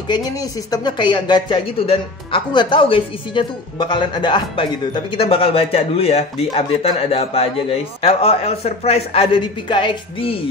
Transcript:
Kayaknya nih sistemnya kayak gacha gitu dan aku nggak tahu guys isinya tuh bakalan ada apa gitu. Tapi kita bakal baca dulu ya di updatean ada apa aja guys. LOL Surprise ada di PK XD.